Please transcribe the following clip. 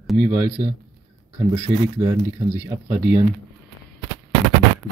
Gummiwalze kann beschädigt werden, die kann sich abradieren. Wenn zum Beispiel